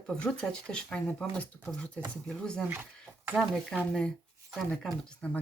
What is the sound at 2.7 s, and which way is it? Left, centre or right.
Speech, right.